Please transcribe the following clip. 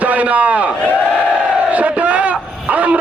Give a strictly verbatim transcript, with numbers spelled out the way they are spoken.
যায় না। সেটা আমরা।